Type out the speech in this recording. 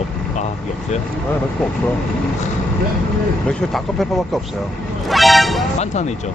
아, 이게 없어요? 네, 멕시코 없어. 멕시코 닥터페퍼밖에 없어요. 판타는 있죠.